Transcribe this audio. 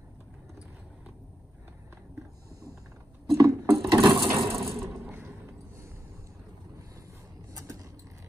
(no speech)